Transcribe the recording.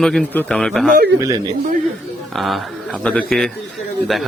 কিন্তু তেমন একটা হাঁস মেলেনি। আপনাদেরকে দেখা।